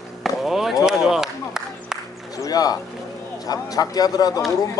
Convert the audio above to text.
좋아 좋아. 지호야, 작게 하더라도 오른발.